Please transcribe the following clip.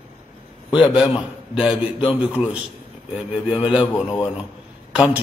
Woyɛ bɛrima? Daabi, don't be close. Baabi a me level no wɔ no. Come to.